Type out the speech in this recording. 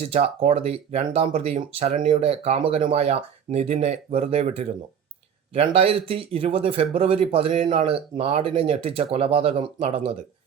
കോടതി രണ്ടാം പ്രതിയും ശരണ്യയുടെ കാമുകനുമായ നിതിനെ വെറുതെ വിട്ടിരുന്നു. 2020 ഫെബ്രുവരി 17-നാണ് നാടിനെ ഞെട്ടിച്ച കൊലപാതകം നടന്നത്.